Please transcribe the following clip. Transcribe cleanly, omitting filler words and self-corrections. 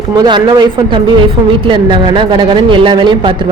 இருக்கும்போது அண்ணன் ஒய்ஃபும் தம்பி ஒய்ஃபும் வீட்டில் இருந்தாங்கன்னா கடகடன்னு எல்லா வேலையும் பார்த்துருவாங்க.